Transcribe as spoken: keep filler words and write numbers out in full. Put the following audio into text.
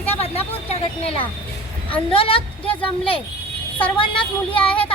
त्या बदलापूरच्या घटनेला आंदोलक जे जमले, सर्वांनाच मुली आहेत.